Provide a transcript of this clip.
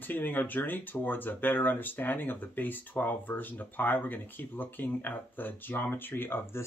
Continuing our journey towards a better understanding of the base 12 version of pi, we're going to keep looking at the geometry of this